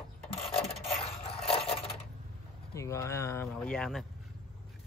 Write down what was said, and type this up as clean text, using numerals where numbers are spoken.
Như màu da nè.